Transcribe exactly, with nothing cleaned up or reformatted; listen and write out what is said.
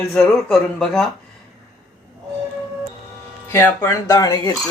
जरूर करून बघा. हे आपण दाणे घेतले.